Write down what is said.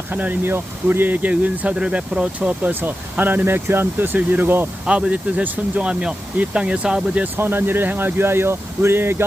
하나님이여, 우리에게 은사들을 베풀어 주옵소서. 하나님의 귀한 뜻을 이루고 아버지 뜻에 순종하며 이 땅에서 아버지의 선한 일을 행하기 위하여 우리에게.